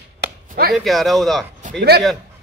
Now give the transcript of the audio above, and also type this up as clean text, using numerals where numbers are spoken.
Pin hết kìa đâu rồi? Pin yên.